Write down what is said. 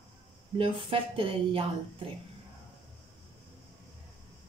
Le offerte degli altri.